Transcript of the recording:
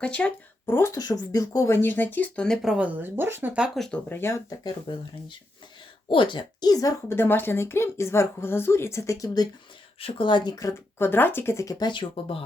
Качать, просто щоб в білкове ніжне тісто не провалилось. Борошно також добре, я таке робила раніше. Отже, і зверху буде масляний крем, і зверху глазурь, і це такі будуть шоколадні квадратики, таке печиво по.